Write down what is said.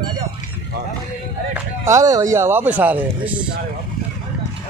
अरे भैया वापस आ रहे हैं।